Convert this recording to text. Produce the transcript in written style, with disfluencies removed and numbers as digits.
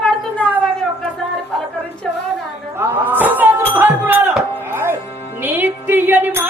పడుతున్నావని ఒక్కసారి పలకరించవా నాన్న? దుర్మార్గురాలా! నీ తీయని.